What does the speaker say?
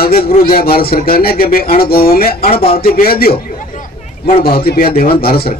कागज परो जाए भारत सरकार ने कि भाई अण गांव में अण भाव ती पइया दियो, वण भाव ती पइया देवा भारत सरकार।